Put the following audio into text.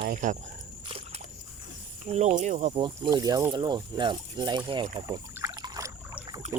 ายครับ ลงเร็วครับผม มือเดียวมันก็ลงน้ำมันไหลแห้งครับผม เป็น